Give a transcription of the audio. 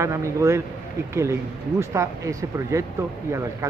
Amigo de él y que le gusta ese proyecto y al alcalde.